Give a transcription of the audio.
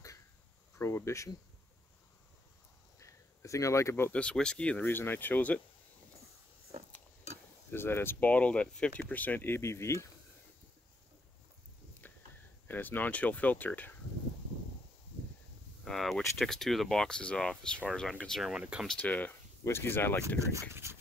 Prohibition. The thing I like about this whiskey, and the reason I chose it, is that it's bottled at 50% ABV and it's non-chill filtered, which ticks two of the boxes off as far as I'm concerned when it comes to whiskeys I like to drink.